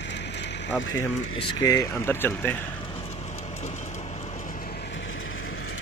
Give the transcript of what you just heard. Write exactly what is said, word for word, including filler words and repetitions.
अब ही हम इसके अंदर चलते हैं।